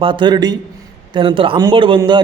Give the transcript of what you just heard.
पाथर्डी, त्यानंतर अंबडबंद.